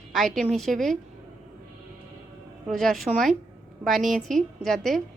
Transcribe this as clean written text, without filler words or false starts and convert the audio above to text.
Item হিসেবে রোজার সময় বানিয়েছি, যাতে।